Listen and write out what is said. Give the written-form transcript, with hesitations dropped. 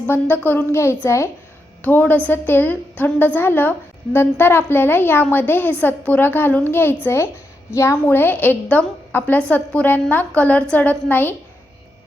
बंद करून घ्यायचं आहे. थोडंसं तेल थंड झालं नंतर आपल्याला यामध्ये हे सतपुरा घालून घ्यायचं आहे. यामुळे एकदम आपल्या सतपुऱ्यांना कलर चढत नाही.